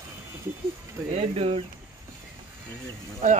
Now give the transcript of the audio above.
A dude.